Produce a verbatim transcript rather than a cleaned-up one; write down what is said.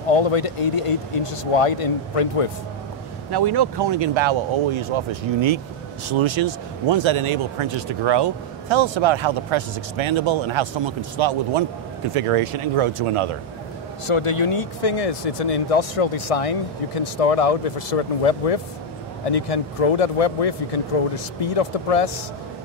All the way to eighty-eight inches wide in print width. Now we know Koenig and Bauer always offers unique solutions, ones that enable printers to grow. Tell us about how the press is expandable and how someone can start with one configuration and grow to another. So the unique thing is it's an industrial design. You can start out with a certain web width and you can grow that web width, you can grow the speed of the press.